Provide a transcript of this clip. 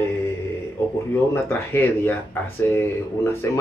Ocurrió una tragedia hace una semana.